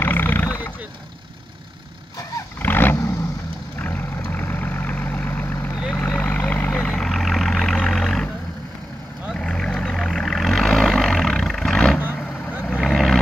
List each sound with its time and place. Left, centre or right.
0.0 s roaring cats: left
2.6 s vehicle: left
3.8 s vehicle: left
7.0 s vehicle: centre
9.3 s vehicle: centre